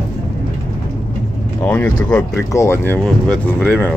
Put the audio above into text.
А у них такой прикол, они в это время.